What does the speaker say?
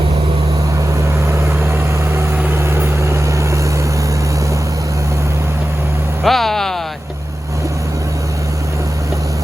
Bye.